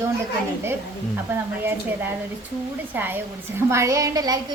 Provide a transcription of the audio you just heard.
കൊണ്ടിരിക്കുന്നുണ്ട്. അപ്പൊ നമ്മൾ വിചാരിച്ചു ഏതായാലും ഒരു ചൂട് ചായ കുടിച്ചു. മഴയായതുകൊണ്ട് എല്ലാവർക്കും.